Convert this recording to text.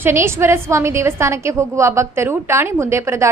ಶನೇಶ್ವರ ಸ್ವಾಮಿ ದೇವಸ್ಥಾನಕ್ಕೆ ಹೋಗುವ ಭಕ್ತರು ಠಾಣೆ ಮುಂದೆ.